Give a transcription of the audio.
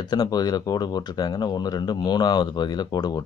எத்தனை பகுதியில் கோடு போட்டிருக்காங்கன்னா 1 2 3வது பகுதியில் கோடு போட்டு.